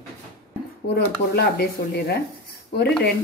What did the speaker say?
ஒரு ஒரு பொருளாக அப்படியே சொல்லிடுறேன். ஒரு 2